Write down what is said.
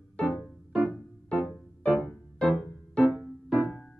(no speech)